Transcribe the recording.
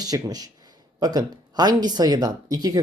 Çıkmış. Bakın hangi sayıdan 2 kök